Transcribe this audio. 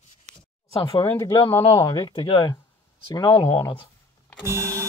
Sen får vi inte glömma en annan viktig grej. Signalhornet.